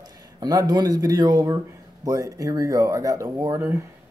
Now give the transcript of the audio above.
I'm not doing this video over, but here we go. I got the water.